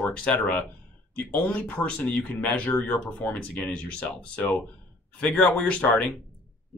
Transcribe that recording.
Or et cetera. The only person that you can measure your performance again is yourself. So figure out where you're starting.